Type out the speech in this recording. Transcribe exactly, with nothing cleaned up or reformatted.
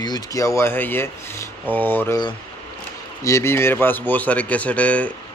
Use किया हुआ है ये। और ये भी मेरे पास बहुत सारे कैसेट है।